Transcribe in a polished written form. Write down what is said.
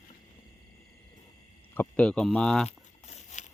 คอปเตอร์ก็มา